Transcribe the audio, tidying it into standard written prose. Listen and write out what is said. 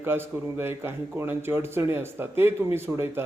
विकास करूंक जाय, काही कोणाची अडचणी आसता ते तुमी सोडयतात.